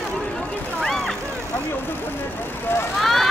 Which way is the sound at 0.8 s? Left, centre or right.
Centre.